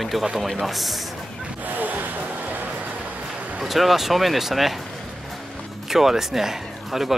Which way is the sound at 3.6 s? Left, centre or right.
Centre.